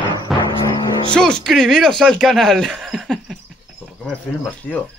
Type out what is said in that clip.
Suscribiros al canal. ¿Por qué me filmas, tío?